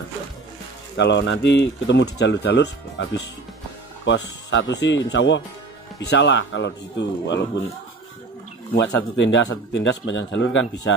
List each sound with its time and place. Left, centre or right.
0.9 s speech: left
8.7 s speech: left